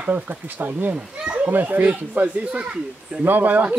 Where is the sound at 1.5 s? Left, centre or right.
Right.